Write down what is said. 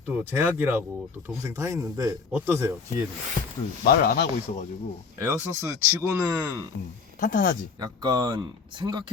또 제약이라고 또 동생 타 있는데 어떠세요? 뒤에는 좀 말을 안 하고 있어가지고. 에어서스 치고는 탄탄하지? 약간 생각해.